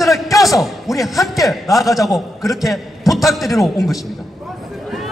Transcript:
껴서 우리 함께 나아가자고 그렇게 부탁드리러 온 것입니다.